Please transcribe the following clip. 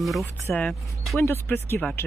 Mrówce płyn do spryskiwaczy.